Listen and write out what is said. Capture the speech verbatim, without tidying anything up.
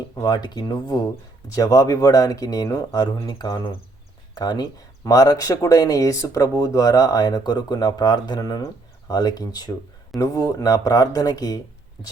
వాటికి నువ్వు జవాబివ్వడానికి నేను అర్హుణ్ణి కాను. కానీ మా రక్షకుడైన యేసు ప్రభువు ద్వారా ఆయన కొరకు నా ప్రార్థనను ఆలకించు. నువ్వు నా ప్రార్థనకి.